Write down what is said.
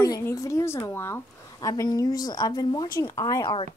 Any videos in a while. I've been watching iArt.